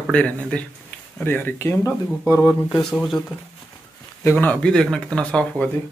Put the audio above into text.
कपड़े रहने दे। अरे यार कैमरा देखो बार बार में कैसा हो जाता है, देखो ना अभी देखना कितना साफ हुआ, देख।